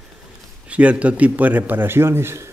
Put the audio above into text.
Cierto tipo de reparaciones.